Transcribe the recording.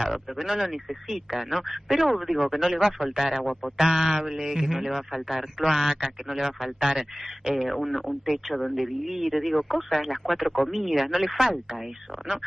Pero que no lo necesita, ¿no? Pero digo que no le va a faltar agua potable, que no le va a faltar cloacas, que no le va a faltar un techo donde vivir, digo, cosas, las cuatro comidas, no le falta eso, ¿no?